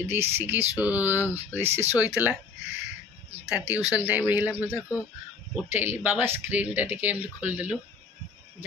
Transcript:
ରିଷି ଶୋଇଥିଲା, ତା tuition time ହେଇଗଲା, ମୁଁ ତାକୁ ଉଠେଇଲି। ବାବା, ସ୍କ୍ରିନ୍ଟା ଟିକେ ଏମିତି ଖୋଲିଦେଲୁ।